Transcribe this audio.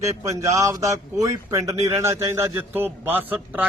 کہ پنجاب دا کوئی پنڈ نہیں رہنا چاہیدا جتھوں بس، ٹرک۔